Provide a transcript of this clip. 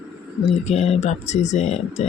লিগে ভাবছি যে।